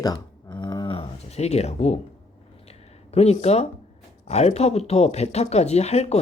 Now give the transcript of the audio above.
아, 세 개라고. 그러니까 알파부터 베타까지 할.